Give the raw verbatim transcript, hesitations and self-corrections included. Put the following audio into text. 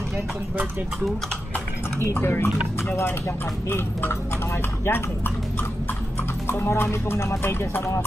Then converted to eatery. Ginawa na siyang canteen ng mga estudyante. So marami pong namatay dyan sa mga.